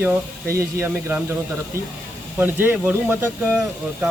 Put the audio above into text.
કહીએ છીએ અમે ગ્રામજનો તરફથી. પણ જે વડુ મથક.